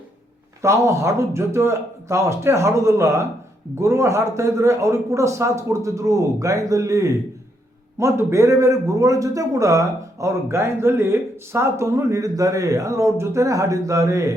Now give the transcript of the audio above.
ತಾವು ಹಾಡೋದ್ ಜೊತೆ ತಾವು ಅಷ್ಟೇ ಹಾಡೋದಿಲ್ಲ, ಗುರುಗಳು ಹಾಡ್ತಾ ಇದ್ರೆ ಅವ್ರಿಗೆ ಕೂಡ ಸಾಥ್ ಕೊಡ್ತಿದ್ರು ಗಾಯನದಲ್ಲಿ. ಮತ್ತು ಬೇರೆ ಬೇರೆ ಗುರುಗಳ ಜೊತೆ ಕೂಡ ಅವ್ರ ಗಾಯನದಲ್ಲಿ ಸಾಥನ್ನು ನೀಡಿದ್ದಾರೆ, ಅಂದ್ರೆ ಅವ್ರ ಜೊತೆನೇ ಹಾಡಿದ್ದಾರೆ.